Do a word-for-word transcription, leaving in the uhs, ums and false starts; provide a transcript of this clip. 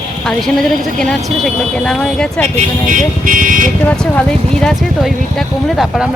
আর এখানে জন্য কিছু কেনার ছিল, সেগুলো কেনা হয়ে গেছে। আর পেছনে এই যে দেখতে পাচ্ছ ভালোই ভিড় আছে, তো ওই ভিড়টা কমলে তারপর আমরা।